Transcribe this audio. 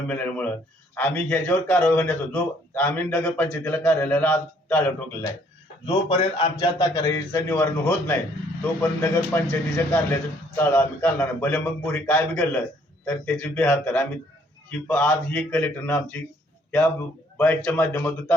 मिळाल्यामुळं आम्ही ह्याच्यावर कारवाई होण्याचं जो आम्ही नगरपंचायतीला कार्यालयाला आज टाळं ठोकलेलं आहे. जोपर्यंत आमच्या तक्रारीचं निवारण होत नाही तोपर्यंत नगरपंचायतीच्या कार्यालयाचं टाळं आम्ही करणार नाही. भले मग मोरी काय बी गेलं तर त्याची बेहातर आम्ही ही आज ही कलेक्टरनं आमची या बाईटच्या माध्यमातून.